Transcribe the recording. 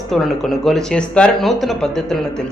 వస్తువులను కొనుగోలు చేస్తారు. నూతన పద్ధతులను